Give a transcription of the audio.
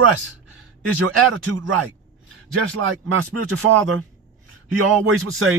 Is your attitude right? Just like my spiritual father, he always would say,